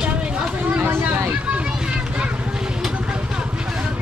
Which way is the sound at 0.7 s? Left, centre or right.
Right.